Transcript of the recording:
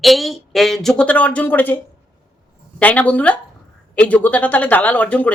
এই যোগ্যতাটা অর্জন করেছে, তাই না বন্ধুরা? এই যোগ্যতাটা তাহলে দালাল অর্জন করে।